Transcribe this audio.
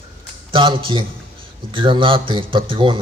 Танки, гранаты, патроны.